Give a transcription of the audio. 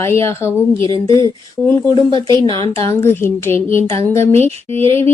தாயாகவும் இருந்து உன் குடும்பத்தை நான் தாங்குகின்றேன். என் தங்கமே, விரைவில்.